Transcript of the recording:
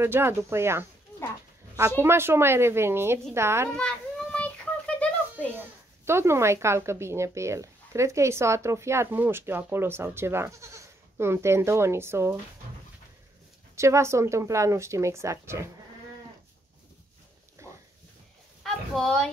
Trăgea după ea. Da. Acum și-o mai revenit, dar nu mai calcă deloc pe el. Tot nu mai calcă bine pe el. Cred că i s-au atrofiat mușchiul acolo sau ceva. Un tendon, ceva s-a întâmplat, nu știm exact ce. Apoi.